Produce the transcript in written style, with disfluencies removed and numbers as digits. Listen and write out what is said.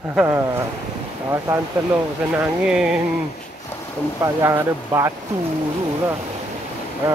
Kawasan Teluk Senangin, tempat yang ada batu tu lah.